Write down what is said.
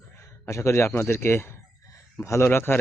আশা করি আপনাদেরকে ভালো রাখার।